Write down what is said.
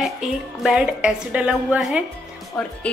एक बेड ऐसे डला हुआ है और एक।